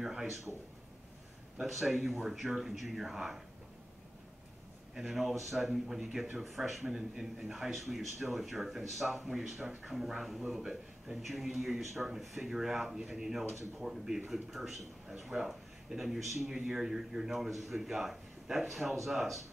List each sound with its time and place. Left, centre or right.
0.0 s a man's voice: centre
1.6 s a man's voice: centre
4.9 s a man's voice: centre